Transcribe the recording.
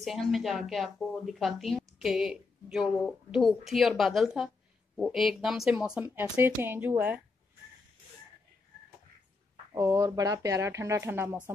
सहन में जाके आपको दिखाती हूँ कि जो धूप थी और बादल था वो एकदम से मौसम ऐसे चेंज हुआ है और बड़ा प्यारा ठंडा ठंडा मौसम।